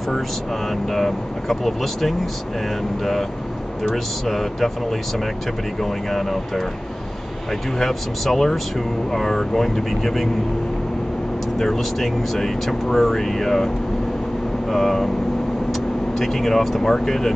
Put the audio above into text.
Offers on a couple of listings, and there is definitely some activity going on out there. I do have some sellers who are going to be giving their listings a temporary taking it off the market.